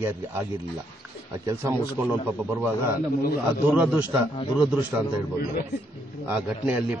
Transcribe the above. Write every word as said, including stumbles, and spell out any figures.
ಆಗಿರಲಿಲ್ಲ. ಆ ಕೆಲಸ ಮುಗಿಸ್ಕೊಂಡು ಒಂದು ಪಾಪ ಬರುವಾಗ ಆ ದುರದೃಷ್ಟ ದುರದೃಷ್ಟ ಅಂತ ಹೇಳ್ಬೋದು ನಾವು. ಆ ಘಟನೆಯಲ್ಲಿ.